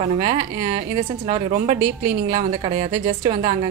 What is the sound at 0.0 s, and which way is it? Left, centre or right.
A woman's voice, right.